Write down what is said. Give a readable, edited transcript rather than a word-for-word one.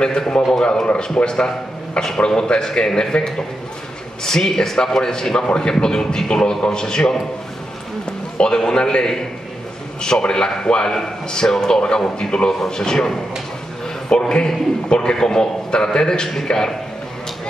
Como abogado, la respuesta a su pregunta es que, en efecto, sí está por encima, por ejemplo, de un título de concesión o de una ley sobre la cual se otorga un título de concesión. ¿Por qué? Porque, como traté de explicar,